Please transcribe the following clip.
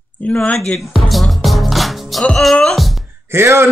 You know I get crunk. Uh-oh. Hell.